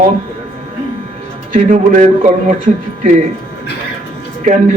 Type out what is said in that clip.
তৃণমূলের কর্মসূচিতে কেন্দ্রীয়।